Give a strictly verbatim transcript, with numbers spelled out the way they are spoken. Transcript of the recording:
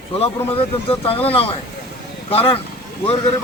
सोलापूरमध्ये त्यांचं चांगलं नाव आहे, कारण गोरगरीब.